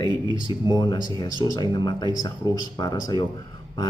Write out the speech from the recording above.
Naiisip mo na si Jesus ay namatay sa krus para sa iyo.